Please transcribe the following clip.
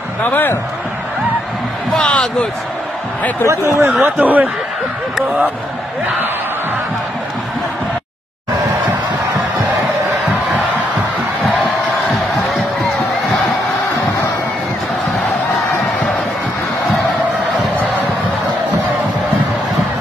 Rafael. Wah, good. Hat-trick. What a win, what a win.